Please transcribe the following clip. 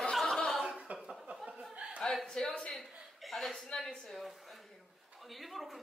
아, 재영 씨 발에 진하게 했어요. 빨리 해요. 아니, 일부러.